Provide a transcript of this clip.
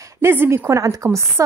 لازم يكون عندكم الصبر.